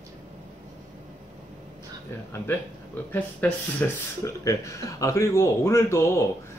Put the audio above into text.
예, 안 돼? 패스, 패스, 패스. 예. 아, 그리고 오늘도